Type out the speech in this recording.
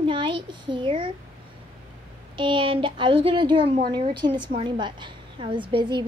Night here, and I was gonna do our morning routine this morning, but I was busy.